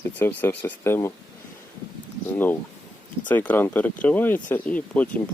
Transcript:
Це все в систему знову. Цей кран перекривається, і потім.